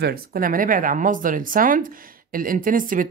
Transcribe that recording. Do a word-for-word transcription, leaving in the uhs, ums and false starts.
كل ما نبعد عن مصدر ال sound ال intensity.